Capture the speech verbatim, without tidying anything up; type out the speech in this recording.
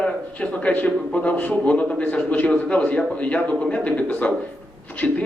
чесно кажучи, подав в суд, воно там десь аж вночі розглядалося. Я, я документи підписав в чотири.